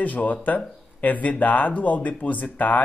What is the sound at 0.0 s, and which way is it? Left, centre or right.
Speech, left.